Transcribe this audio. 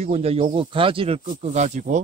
그리고 이제 요거 가지를 꺾어 가지고.